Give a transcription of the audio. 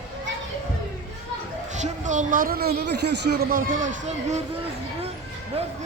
Şimdi onların önünü kesiyorum arkadaşlar. Gördüğünüz gibi Mert.